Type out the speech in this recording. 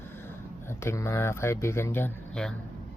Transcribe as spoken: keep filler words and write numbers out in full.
Ating mga kaibigan dyan. Yan.